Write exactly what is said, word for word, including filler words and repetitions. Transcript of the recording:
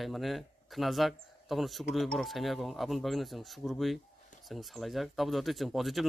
Mane khnajak tobono sukrubui borok saimaya kong, aboni bagui no chwng sukrubui chwng salaijak tabuk jotoi chwng positive.